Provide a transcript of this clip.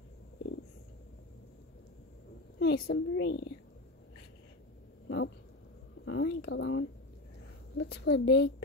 Oof. Hey, submarine. Nope. I ain't got that one. Let's play Big.